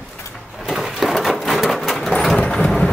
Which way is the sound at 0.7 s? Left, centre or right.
Centre.